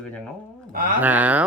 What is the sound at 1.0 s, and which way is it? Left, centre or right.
Speech, centre.